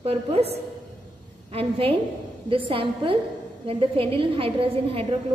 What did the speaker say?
Purpose, and when the sample, when the phenylhydrazine hydrochloride